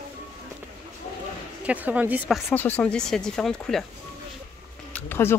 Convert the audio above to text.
90 par 170, il y a différentes couleurs. 3,99